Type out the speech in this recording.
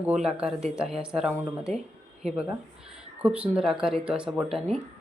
गोल आकार देत आहे असा राऊंडमध्ये. हे बघा, खूप सुंदर आकार येतो असा बोटाने.